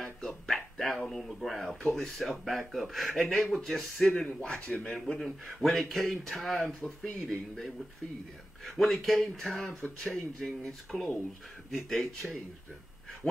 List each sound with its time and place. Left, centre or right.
0.5 s a sound: centre
1.0 s speech: centre
4.1 s speech: centre